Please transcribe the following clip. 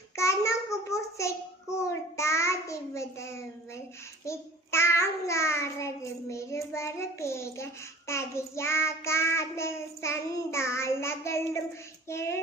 கனகு பூசை கூட்டாதிவிதவர் வித்தாங்காரரும் இருவரு பேக தரியாகான சண்டாளர்களும்.